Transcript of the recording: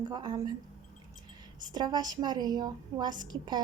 Amen. Zdrowaś Maryjo, łaski pełna,